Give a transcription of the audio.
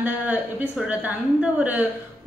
அந்த எப்படி சொல்றது, அந்த ஒரு